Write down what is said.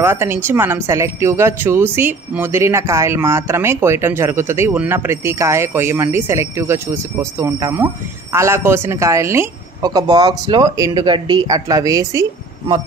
తర్వాత నుంచి మనం సెలెక్టివ్గా చూసి ముదిరిన కాయలు మాత్రమే కోయటం జరుగుతుంది. ఉన్న ప్రతి కాయ కొయ్యమండి, సెలెక్టివ్గా చూసి కోస్తూ ఉంటాము. అలా కోసిన కాయల్ని ఒక బాక్స్లో ఎండుగడ్డి అట్లా వేసి మొత్తం.